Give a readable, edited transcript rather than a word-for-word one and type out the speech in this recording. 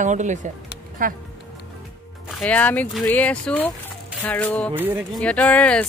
ডাঙৰটো লৈছে, খা। এয়া আমি ঘূৰিয়ে আছো আৰু সিহঁতৰ।